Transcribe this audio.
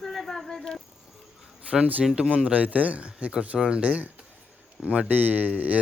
Friends, ఇంటి ముందర అయితే ఇక్కడ చూడండి మడ్డి.